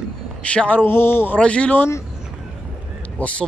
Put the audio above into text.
شعره رجل.